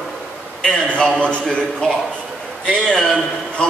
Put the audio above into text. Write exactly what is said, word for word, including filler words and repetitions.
And how much did it cost? And how